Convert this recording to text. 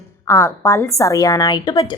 ആ പൾസ് അറിയാനായിട്ട് പറ്റും.